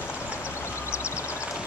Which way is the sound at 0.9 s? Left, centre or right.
Left.